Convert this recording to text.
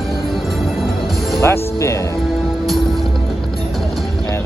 Last spin. And